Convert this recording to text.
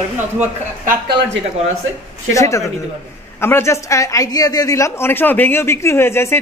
পারবেন, অথবা কাঠ কালার যেটা করা আছে সেটা নিতে পারবেন। আমরা জাস্ট আইডিয়া দিয়ে দিলাম, অনেক সময় ভেঙেও বিক্রি হয়ে যায়।